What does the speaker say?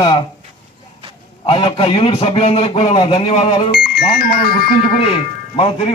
ఆ యొక్క యూనిట్ సభ్యులందరికీ కూడా నా ధన్యవాదాలు. దాన్ని మనం గుర్తుంచుకుని మనం తిరిగి.